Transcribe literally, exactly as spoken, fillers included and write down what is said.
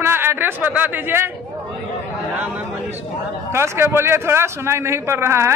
अपना एड्रेस बता दीजिए। नाम है मनीष कुमार। कस के बोलिए, थोड़ा सुनाई नहीं पड़ रहा है।